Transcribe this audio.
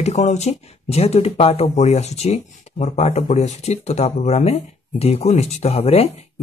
ଏଠି କ'ଣ ହେଉଛି? ଯେହେତୁ ଏଠି part of body ଆସୁଛି, ଆମର part of body ଆସୁଛି, ତ ତା ପୂର୍ବରୁ ଆମେ ଦିକୁ ନିଶ୍ଚିତ ଭାବରେ।